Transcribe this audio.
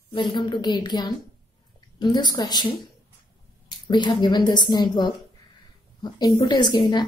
Welcome to GateGyan. In this question, we have given this network. Input is given